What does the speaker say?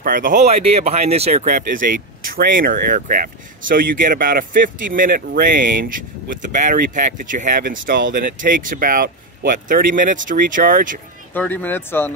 The whole idea behind this aircraft is a trainer aircraft. So you get about a 50-minute range with the battery pack that you have installed, and it takes about, what, 30 minutes to recharge? 30 minutes on